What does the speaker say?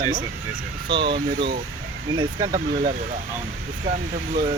చేశారు. సో మీరు నిన్న ఇస్కాన్ టెంపుల్ వెళ్ళారు కదా? అవును. ISKCON temple.